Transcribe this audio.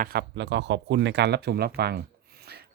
ครับ แล้วก็ขอบคุณในการรับชมรับฟัง